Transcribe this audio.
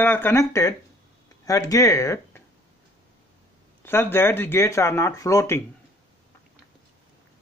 Are connected at gate such that the gates are not floating.